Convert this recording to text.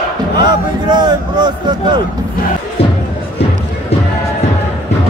Обыграем просто так.